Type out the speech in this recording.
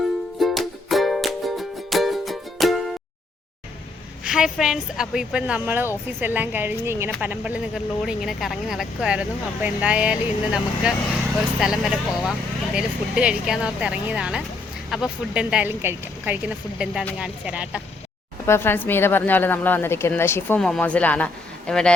Hi friends, അപ്പോൾ ഇപ്പം നമ്മൾ ഓഫീസെല്ലാം കഴിഞ്ഞ് ഇങ്ങനെ പനമ്പള്ളി നഗറിലൂടെ ഇങ്ങനെ കറങ്ങി നടക്കുമായിരുന്നു. അപ്പോൾ എന്തായാലും ഇന്ന് നമുക്ക് ഒരു സ്ഥലം വരെ പോവാം. എന്തായാലും ഫുഡ് കഴിക്കാന്നോർത്ത് ഇറങ്ങിയതാണ്. അപ്പോൾ ഫുഡ് എന്തായാലും കഴിക്കാം. കഴിക്കുന്ന ഫുഡ് എന്താണെന്ന് കാണിച്ചു തരാം കേട്ടോ. അപ്പോൾ ഫ്രണ്ട്സ്, മീര പറഞ്ഞ പോലെ നമ്മൾ വന്നിരിക്കുന്നത് ഷിഫു മോമോസിലാണ്. ഇവിടെ.